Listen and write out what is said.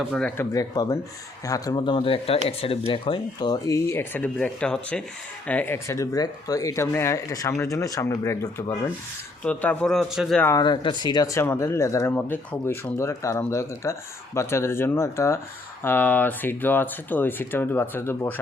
আপনারা একটা ব্রেক পাবেন। হাতের মধ্যে আমাদের একটা এক সাইডে ব্রেক হয়। তো এই এক সাইডে ব্রেকটা হচ্ছে এক সাইডে ব্রেক। তো এটা আপনি এটা সামনের জন্য সামনে ব্রেক ধরতে পারবেন। তো তারপরে হচ্ছে যে আর একটা সিট আছে আমাদের লেদারের মধ্যে, খুবই সুন্দর একটা আরামদায়ক একটা বাচ্চাদের জন্য একটা সিট দেওয়া আছে। তো ওই সিটটার মধ্যে বাচ্চাদের বসা।